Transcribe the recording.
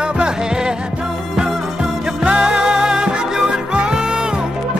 Ever had. If loving you is wrong.